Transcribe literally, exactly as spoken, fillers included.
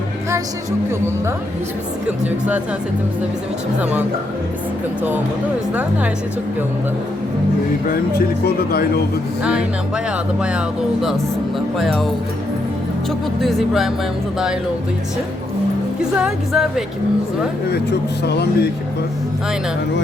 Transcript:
Her şey çok yolunda. Hiçbir sıkıntı yok. Zaten setimizde bizim hiçbir zaman bir sıkıntı olmadı. O yüzden her şey çok yolunda. Ee, İbrahim Çelikkol da dahil oldu diziye. Aynen, bayağı da bayağı da oldu aslında. Bayağı oldu. Çok mutluyuz İbrahim aramıza dahil olduğu için. Güzel güzel bir ekibimiz var. Evet, çok sağlam bir ekip var. Aynen. Yani o